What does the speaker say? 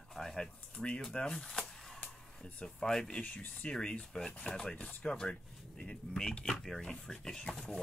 I had 3 of them. It's a 5-issue series, but as I discovered, they didn't make a variant for issue 4.